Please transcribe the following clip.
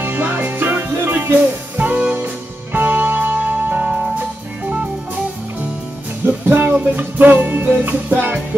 Black dirt live again. The plowman is bold as the back.